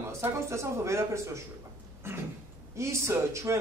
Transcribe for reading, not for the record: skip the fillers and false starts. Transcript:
საკონსტიტუციო სასამართლო ვერაფერს ვერ შვება. ის ჩვენ.